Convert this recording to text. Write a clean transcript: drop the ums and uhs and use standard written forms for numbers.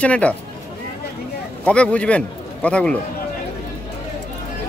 এটা কবে বুঝবেন কথাগুলো?